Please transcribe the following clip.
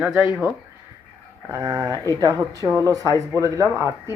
না, যাই হোক, এটা হলো সাইজ বলে দিলাম। আর 3।